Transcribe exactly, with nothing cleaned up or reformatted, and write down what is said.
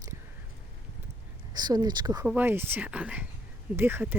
Сонечко ховається, але дихати.